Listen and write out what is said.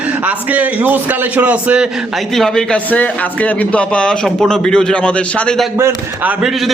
আজকে huge collection আছে আইতি ভাবির কাছে। আজকে কিন্তু আপা সম্পূর্ণ ভিডিও জুড়ে আমাদের সাথেই থাকবেন। আর ভিডিও যদি